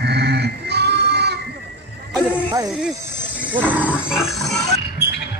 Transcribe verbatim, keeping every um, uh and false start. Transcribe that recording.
Hi.